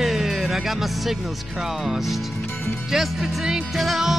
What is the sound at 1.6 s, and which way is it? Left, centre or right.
Speech, centre.